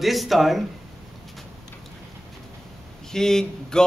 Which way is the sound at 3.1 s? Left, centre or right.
Centre.